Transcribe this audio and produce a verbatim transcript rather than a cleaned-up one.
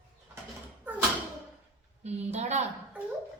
എന്താടാ?